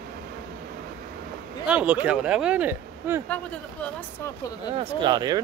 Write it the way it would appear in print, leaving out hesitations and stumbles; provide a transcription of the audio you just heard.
Yeah, I was lucky out there, weren't it? Yeah. That was the last time, probably. That's a good idea, isn't